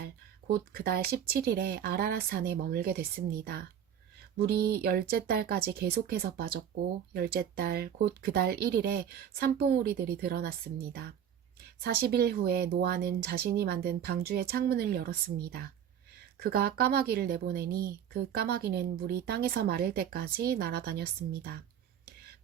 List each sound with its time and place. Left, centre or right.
0.0 s speech: right